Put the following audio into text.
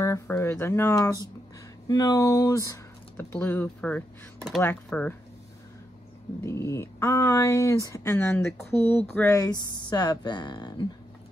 For the nose, the blue for the black for the eyes, and then the cool gray 7.